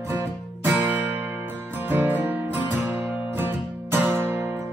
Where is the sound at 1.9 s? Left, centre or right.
Right.